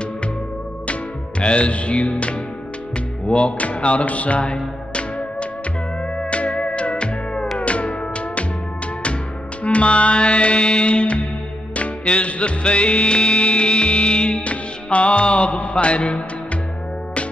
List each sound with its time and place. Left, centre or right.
1.4 s music: left
6.1 s music: left
9.6 s music: left